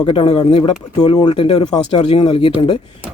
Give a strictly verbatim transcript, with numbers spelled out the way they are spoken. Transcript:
സോക്കറ്റാണ് കാണുന്നത്. ഇവിടെ ട്വൽവ് വോൾട്ടിന്റെ ഒരു ഫാസ്റ്റ് ചാർജിങ് നൽകിയിട്ടുണ്ട്.